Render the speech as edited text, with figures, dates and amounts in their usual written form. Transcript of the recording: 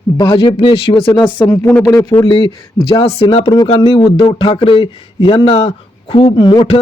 भाजपने शिवसेना संपूर्णपणे फोडली. ज्या सेनाप्रमुखांनी उद्धव ठाकरे यांना खूप मोठं